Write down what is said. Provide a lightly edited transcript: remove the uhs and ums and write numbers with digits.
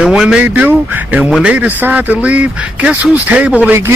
And when they do, and when they decide to leave, guess whose table they get?